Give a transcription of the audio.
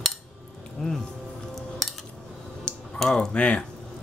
Oh man.